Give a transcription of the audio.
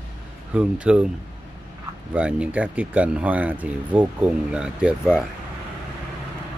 Hương thơm và những các cái cành hoa thì vô cùng là tuyệt vời.